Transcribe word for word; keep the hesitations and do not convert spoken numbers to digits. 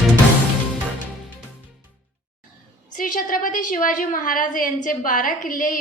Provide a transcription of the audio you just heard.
श्री छत्रपती शिवाजी महाराज यांचे बारा किल्ले.